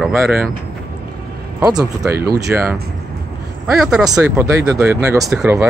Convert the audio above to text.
Rowery. Chodzą tutaj ludzie. A ja teraz sobie podejdę do jednego z tych rowerów.